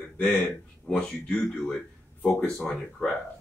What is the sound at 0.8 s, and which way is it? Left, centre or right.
Speech, centre.